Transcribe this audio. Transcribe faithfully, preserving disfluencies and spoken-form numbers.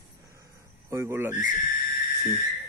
হৈ গ'ল লাগিছে।